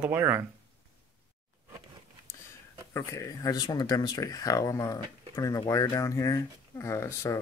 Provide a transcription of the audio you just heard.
The wire on. Okay, I just want to demonstrate how I'm putting the wire down here. So.